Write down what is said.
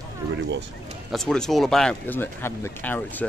It really was. That's what it's all about, isn't it? Having the character.